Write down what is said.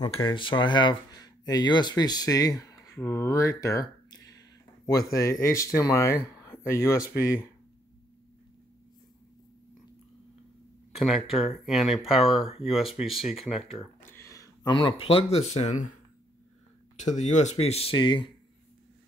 Okay, so I have a USB-C right there with a HDMI, a USB connector, and a power USB-C connector. I'm going to plug this in to the USB-C.